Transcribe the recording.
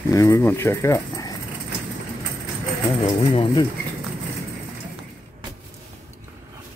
And we're going to check out. That's what we're going to do.